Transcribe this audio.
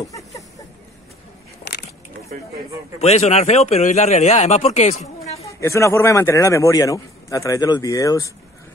Puede sonar feo, pero es la realidad. Además porque es una forma de mantener la memoria, ¿no? A través de los videos.